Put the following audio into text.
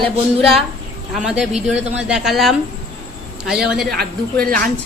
তাহলে বন্ধুরা, আমাদের ভিডিওটা তোমাদের দেখালাম। আজ আমাদের দুপুরে লাঞ্চ।